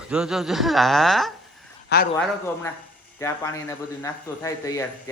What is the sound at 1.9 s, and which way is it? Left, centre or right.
Speech, left.